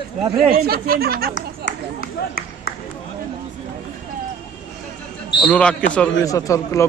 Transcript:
अनुराग की service Atharva club.